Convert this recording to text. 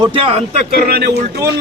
मोठ्या अंतःकरणाने उलटून.